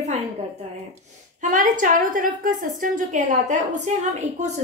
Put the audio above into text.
Define करता है। हमारे चारों तरफ का सिस्टम जो कहलाता है उसे हम इकोसिस्टम।